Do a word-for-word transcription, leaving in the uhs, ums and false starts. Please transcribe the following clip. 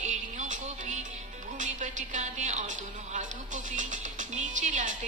एड़ियों को भी भूमि पर टिका दें और दोनों हाथों को भी नीचे लाते।